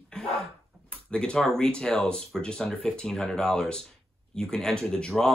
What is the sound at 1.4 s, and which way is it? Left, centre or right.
Speech, centre.